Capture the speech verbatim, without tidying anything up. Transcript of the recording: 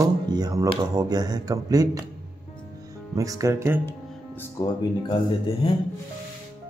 ये हम लोग का हो गया है कंप्लीट। मिक्स करके इसको अभी निकाल लेते हैं।